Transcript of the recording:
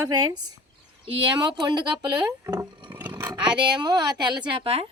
Friends, ఇవేమో పండు కప్పలు, అదేమో తెల్ల చేప.